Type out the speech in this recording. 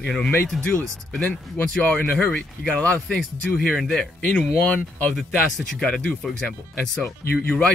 Made to-do list. But then once you are in a hurry, you got a lot of things to do here and there in one of the tasks that you got to do, for example. And so you write